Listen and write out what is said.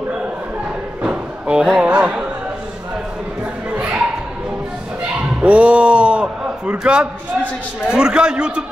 Oho. Oo, Furkan. Furkan YouTube.